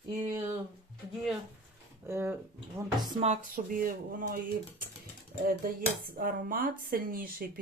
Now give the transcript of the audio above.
І тоді смак собі, воно і дає аромат сильніший.